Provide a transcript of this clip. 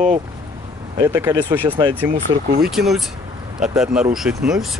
Это колесо сейчас на эти мусорку выкинуть, опять нарушить. Ну и все.